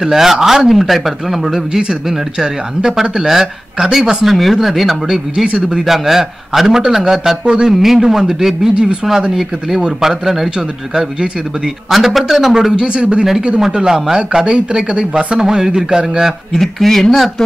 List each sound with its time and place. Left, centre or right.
0.0 s speech: centre
5.8 s speech: centre
7.4 s speech: right
7.7 s speech: centre
11.0 s speech: centre
11.9 s a man's voice: centre
12.5 s speech: centre
16.5 s speech: centre